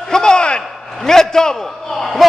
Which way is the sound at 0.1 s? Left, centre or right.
Centre.